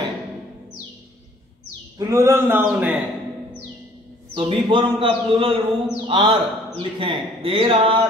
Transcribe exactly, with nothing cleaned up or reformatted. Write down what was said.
Plural noun है तो B form का प्लूरल रूप आर लिखें। There are.